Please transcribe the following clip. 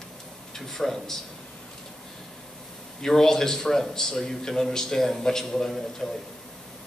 To friends. You're all his friends, so you can understand much of what I'm going to tell you.